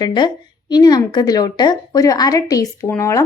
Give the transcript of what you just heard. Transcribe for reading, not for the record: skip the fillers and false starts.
ഇനി നമുക്കിതിലോട്ട് ഒരു അര ടീസ്പൂണോളം